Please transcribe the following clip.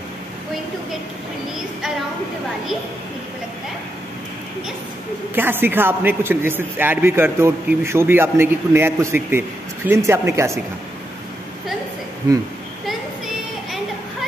Going to get release around Diwali, मेरे को लगता है। यस। क्या सीखा आपने कुछ, जैसे ऐड भी करते हो, टीवी शो भी आपने की, कुछ नया कुछ सीखते, इस फिल्म से आपने क्या सीखा? फिल्म से? फिल्म से एंड हर।